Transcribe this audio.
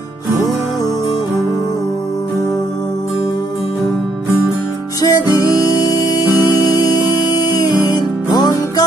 সেদিন।